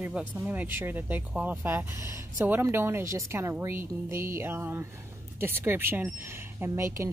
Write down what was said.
Bucks. Let me make sure that they qualify. So what I'm doing is just kind of reading the description and making